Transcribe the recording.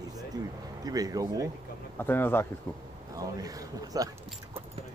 Ty běž domů. A ten je na záchytku. A on je na záchytku.